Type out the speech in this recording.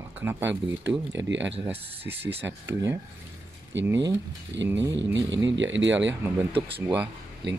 Kenapa begitu? Jadi ada sisi satunya ini dia ideal ya, membentuk sebuah lingkaran.